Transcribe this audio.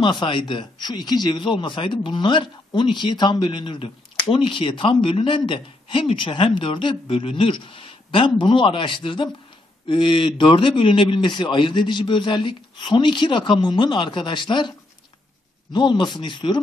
Olmasaydı, şu iki ceviz olmasaydı bunlar 12'ye tam bölünürdü. 12'ye tam bölünen de hem 3'e hem 4'e bölünür. Ben bunu araştırdım. 4'e bölünebilmesi ayırt edici bir özellik. Son iki rakamımın arkadaşlar ne olmasını istiyorum?